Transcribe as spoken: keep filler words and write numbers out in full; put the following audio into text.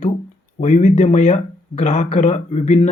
ವೈವಿಧ್ಯಮಯ ಗ್ರಾಹಕರ ವಿಭಿನ್ನ.